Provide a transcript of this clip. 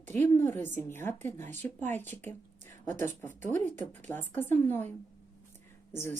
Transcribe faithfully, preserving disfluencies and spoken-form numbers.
Потрібно розім'яти наші пальчики. Отож повторюйте, будь ласка, за мною.